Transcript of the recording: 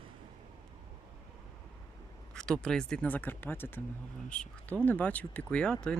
Хто приїздить на Закарпаття, то ми говоримо, що хто не бачив Пікуя, той